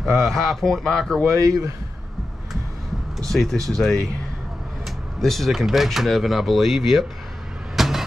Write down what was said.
High point microwave. Let's see if this is a convection oven, I believe. Yep.